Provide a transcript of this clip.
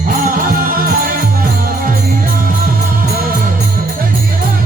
(no speech)